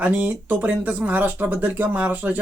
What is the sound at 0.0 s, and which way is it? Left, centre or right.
Speech, right.